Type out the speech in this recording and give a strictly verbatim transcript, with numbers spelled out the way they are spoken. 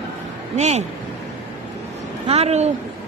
Ne. Haru.